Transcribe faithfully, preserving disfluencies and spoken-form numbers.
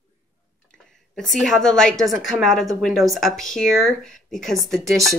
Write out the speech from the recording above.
But see how the light doesn't come out of the windows up here because the dish